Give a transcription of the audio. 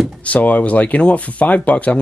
So I was like, you know what, for $5, I'm